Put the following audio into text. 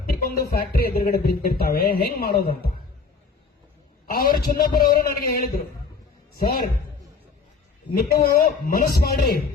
ಒಂದು ಫ್ಯಾಕ್ಟರಿ ಎದುರುಗಡೆ ಬಿದ್ದಿರ್ತಾವೆ, ಹೆಂಗ್ ಮಾಡೋದಂತ. ಅವರು ಚುನ್ನಪ್ಪರವರು ನನಗೆ ಹೇಳಿದ್ರು, ಸರ್ ನೀವು ಮನಸ್ಸು ಮಾಡ್ರಿ.